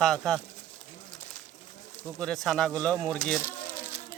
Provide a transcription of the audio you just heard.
খা খা। কুকুরের ছানাগুলো মুরগির।